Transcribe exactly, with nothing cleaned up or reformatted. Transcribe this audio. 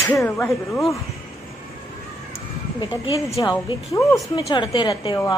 वाहेगुरु। बेटा गिर जाओगे, क्यों उसमें चढ़ते रहते हो आप?